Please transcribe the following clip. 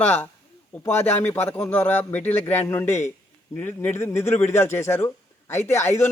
ఉపాధి హామీ పథకం ద్వారా మెటీరియల్ గ్రాంట్ నుండి నిధులు విడుదల చేశారు. అయితే 5వ